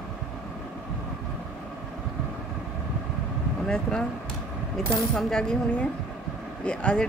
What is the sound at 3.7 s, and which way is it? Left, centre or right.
Speech, centre.